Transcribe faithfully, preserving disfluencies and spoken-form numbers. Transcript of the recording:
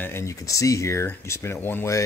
And you can see here, you spin it one way.